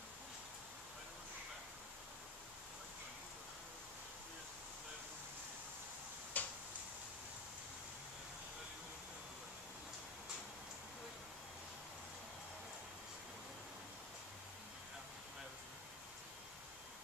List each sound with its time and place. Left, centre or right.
6.4 s tick-tock: left